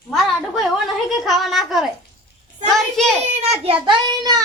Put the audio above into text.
મારા આડું કોઈ એવો નહીં કે ખાવા ના કરે. કરશે. ના.